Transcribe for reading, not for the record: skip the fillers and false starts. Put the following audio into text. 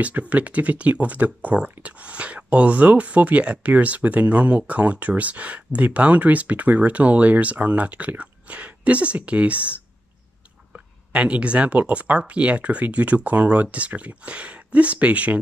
Reflectivity of the choroid. Although fovea appears within normal contours, the boundaries between retinal layers are not clear. This is a case, an example of RPE atrophy due to cone rod dystrophy. This patient